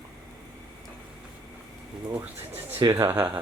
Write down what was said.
No,